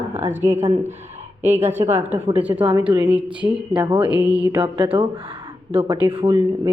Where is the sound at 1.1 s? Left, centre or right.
Right.